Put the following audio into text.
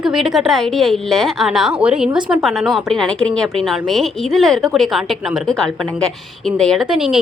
வீடு கட்டுற ஐடியா இல்லை, ஆனால் ஒரு இன்வெஸ்ட்மெண்ட் பண்ணணும் அப்படின்னு நினைக்கிறீங்க அப்படின்னாலுமே இதில் இருக்கக்கூடிய கான்டாக்ட் நம்பருக்கு கால் பண்ணுங்க. இந்த இடத்த நீங்கள்